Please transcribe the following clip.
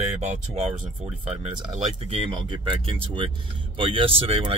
About 2 hours and 45 minutes. I like the game. I'll get back into it. But yesterday when I